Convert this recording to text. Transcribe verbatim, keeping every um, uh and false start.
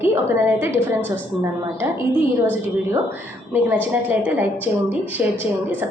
ఒక నెల అయితే డిఫరెన్స్ వస్తుందన్నమాట. ఇది ఈ రోజు వీడియో. మీకు నచ్చినట్లయితే లైక్ చేయండి, షేర్ చేయండి.